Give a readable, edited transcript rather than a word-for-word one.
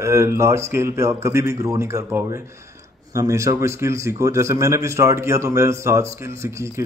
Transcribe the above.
Large scale पे आप कभी भी ग्रो नहीं कर पाओगे। हमेशा कोई स्किल सीखो। जैसे मैंने भी स्टार्ट किया तो मैं 7 स्किल सीखी।